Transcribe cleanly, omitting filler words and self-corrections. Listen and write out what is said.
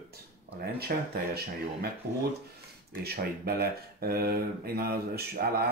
A lencse teljesen jól megpuhult, és ha itt bele, én az